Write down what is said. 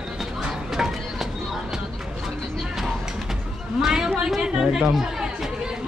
एकदम।